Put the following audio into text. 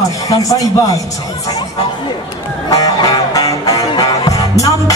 Some funny bug.